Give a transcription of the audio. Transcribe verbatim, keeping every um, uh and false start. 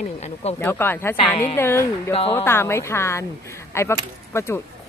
หนึ่งอนุกรม เดี๋ยวก่อนช้าๆนิดนึง เดี๋ยวเขาตามไม่ทัน ไอ้ประประจุ